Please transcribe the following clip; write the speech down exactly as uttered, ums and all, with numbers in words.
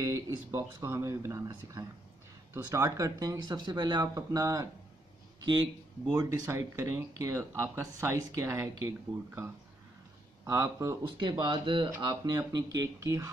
इस बॉक्स को हमें भी बनाना सिखाएं। तो स्टार्ट करते हैं कि सबसे पहले आप अपना cake board decide करें कि आपका साइज़ क्या है केक बोर्ड का। आप उसके बाद आपने अपनी केक की।